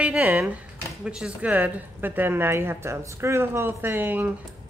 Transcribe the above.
In, which is good, but then now you have to unscrew the whole thing.